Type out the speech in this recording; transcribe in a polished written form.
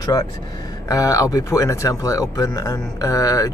I'll be putting a template up and